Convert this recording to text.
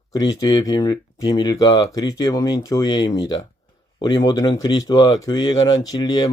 그리스도의 비밀과 그리스도의 몸인 교회입니다. 우리 모두는 그리스도와 교회에 관한 진리의